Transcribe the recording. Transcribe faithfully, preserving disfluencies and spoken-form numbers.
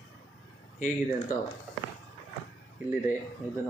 ಹೇಗಿದೆ ಅಂತ ಇಲ್ಲಿದೆ. ಇದನ್ನು.